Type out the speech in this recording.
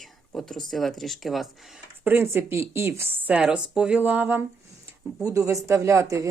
Потрусила трішки вас. В принципі, і все розповіла вам. Буду виставляти.